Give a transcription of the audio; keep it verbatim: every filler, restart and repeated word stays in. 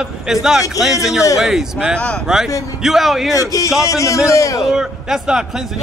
It's not cleansing your ways, man. Right? You out here scoffing the men of the Lord. That's not cleansing.